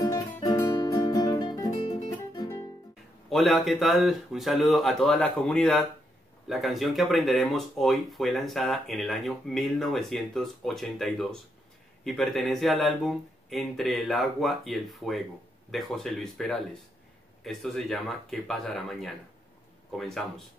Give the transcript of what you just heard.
Hola, ¿qué tal? Un saludo a toda la comunidad. La canción que aprenderemos hoy fue lanzada en el año 1982 y pertenece al álbum Entre el agua y el fuego de José Luis Perales. Esto se llama ¿Qué pasará mañana? Comenzamos.